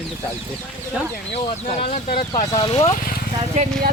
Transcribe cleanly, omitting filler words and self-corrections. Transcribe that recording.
ચાલશે. તરત પાછા આલું હો. ચાલશે નહીં.